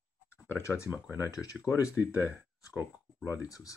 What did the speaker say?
prečacima koje najčešće koristite, skok u ladicu.